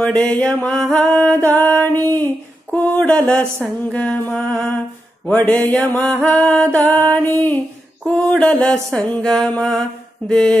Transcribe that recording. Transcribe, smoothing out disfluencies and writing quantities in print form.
Odeya ಮಹಾದಾನಿ Kudala Sangama, Odeya ಮಹಾದಾನಿ Kudala Sangama.